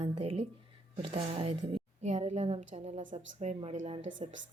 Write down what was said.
ಅಂತ ಹೇಳಿ ಬಿಡ್ತಾ ಇದ್ದೀವಿ. ಯಾರೆಲ್ಲ ನಮ್ಮ ಚಾನೆಲ್ನ ಸಬ್ಸ್ಕ್ರೈಬ್ ಮಾಡಿಲ್ಲ ಅಂದರೆ.